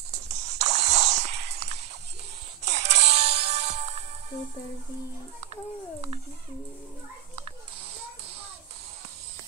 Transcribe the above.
Super Z. Oh, GG.